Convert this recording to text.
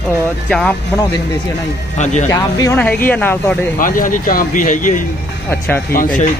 چانپ بناؤندے ہوندے سی ہنا جی؟ ہاں جی۔ چانپ وی ہن ہیگی آ نال تہاڈے؟ ہاں جی، چانپ وی ہیگی ہے جی۔ اچھا، ٹھیک ہے۔